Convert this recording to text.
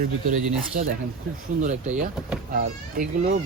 ভিতরে জিনিসটা দেখেন, খুব সুন্দর একটা ইয়া। আর এগুলো।